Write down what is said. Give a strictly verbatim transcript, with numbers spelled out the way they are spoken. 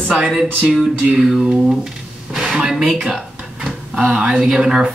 Decided to do my makeup. Uh, I've given her